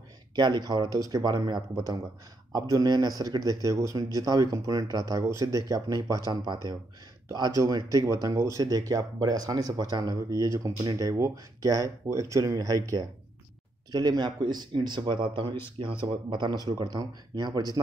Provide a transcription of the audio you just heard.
क्या लिखा हुआ रहता है उसके बारे में आपको बताऊंगा। आप जो नया नया सर्किट देखते हो उसमें जितना भी कंपोनेंट रहता होगा उसे देख के आप नहीं पहचान पाते हो। तो आज जो मैं ट्रिक बताऊंगा उसे देख के आप बड़े आसानी से पहचान लोगे कि ये जो कंपोनेंट है वो क्या है, वो एक्चुअली में है क्या। तो चलिए मैं आपको इस एंड से बताता हूँ, इस यहाँ से बताना शुरू करता हूँ। यहाँ पर जितना